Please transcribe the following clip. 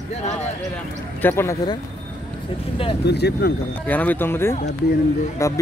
చెప్పండి సరే. చెప్పినాను కదా. 89 78.